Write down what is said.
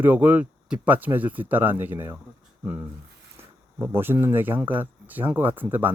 력을 뒷받침해 줄 수 있다라는 얘기네요. 그렇죠. 뭐 멋있는 얘기 한 가지 한 것 같은데.